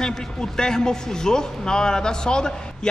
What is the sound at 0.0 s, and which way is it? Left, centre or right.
A man's voice, centre.